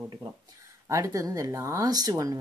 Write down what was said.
போட்டுக்கிறோம். அடுத்தது இந்த லாஸ்ட் ஒன்.